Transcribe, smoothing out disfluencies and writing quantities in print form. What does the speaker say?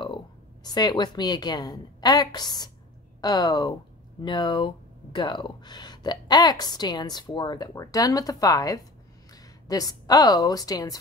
Say it with me again. X, O, no, go. The X stands for that we're done with the 5. This O stands